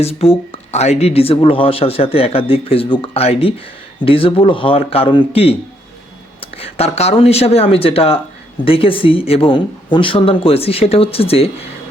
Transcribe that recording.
Facebook ID disable হওয়ার সাথে সাথে একাধিক ফেসবুক আইডি ডিসেবল হওয়ার কারণ কি? তার কারণ হিসাবে আমি যেটা দেখেছি এবং অনুসন্ধান করেছি সেটা হচ্ছে যে,